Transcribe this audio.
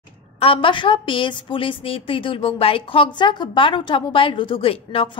Ambassa PS police ni twidulmung bai khokjak 12ta mobile rutugwi nokphang.